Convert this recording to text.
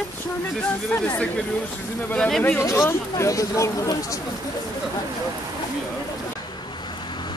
Biz de sizlere destek veriyoruz. Sizinle beraber. Yalnız olmamak.